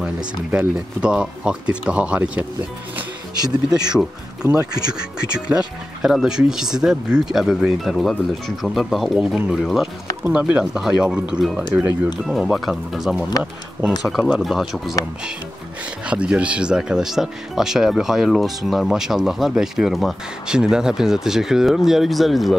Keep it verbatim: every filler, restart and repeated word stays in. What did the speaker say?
Ailesinin belli. Bu daha aktif, daha hareketli. Şimdi bir de şu. Bunlar küçük küçükler. Herhalde şu ikisi de büyük ebeveynler olabilir. Çünkü onlar daha olgun duruyorlar. Bunlar biraz daha yavru duruyorlar. Öyle gördüm ama bakalım da zamanla onun sakalları daha çok uzanmış. Hadi görüşürüz arkadaşlar. Aşağıya bir hayırlı olsunlar, maşallahlar bekliyorum ha. Şimdiden hepinize teşekkür ediyorum. Diğer güzel videolar.